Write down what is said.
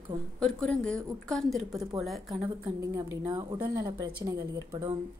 ஒரு குரங்கு உட்கார்ந்திருப்பது போல கனவு கண்டீங்க அப்படின்னா உடல்நல பிரச்சனைகள் ஏற்படும்.